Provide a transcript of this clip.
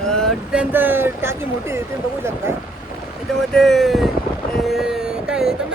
त्यांचं टाकी मोठी आहे, तुम्ही बघू शकता. त्याच्यामध्ये काय त्यांना.